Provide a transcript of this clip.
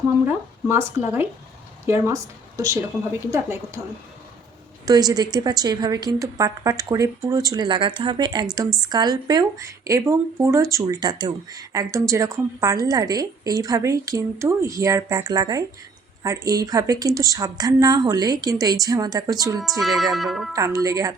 আমরা মাস্ক লাগাই, hair mask, তো সেরকমভাবে কিন্তু অ্যাপ্লাই করতে হবে। তো এই যে দেখতে পাচ্ছ, এইভাবে কিন্তু পাট পাট করে পুরো চুলে লাগাতে হবে, একদম স্কাল্পেও এবং পুরো চুলটাতেও। একদম যেরকম পার্লারে এইভাবেই কিন্তু হেয়ার প্যাক লাগাই। আর এইভাবে কিন্তু সাবধান না হলে কিন্তু এই যে আমার দেখো চুল ছিঁড়ে গেল টান লেগে হাত।